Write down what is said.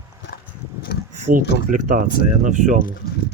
Full комплектація на всьому.